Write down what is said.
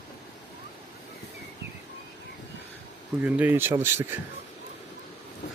Bugün de iyi çalıştık.